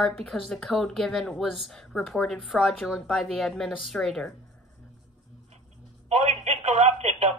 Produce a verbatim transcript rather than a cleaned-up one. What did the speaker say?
Because the code given was reported fraudulent by the administrator. Oh, it's been corrupted. The